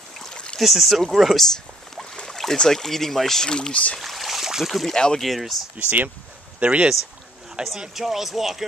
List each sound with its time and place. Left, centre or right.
0.2 s a sound: centre
0.6 s speech: centre
2.1 s boat: centre
2.5 s speech: centre
4.0 s speech: centre
4.9 s speech: centre
5.2 s speech: centre
5.8 s speech: right
7.9 s speech: centre